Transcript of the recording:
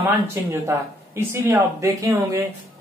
मान चेंज होता है। इसीलिए आप देखे होंगे।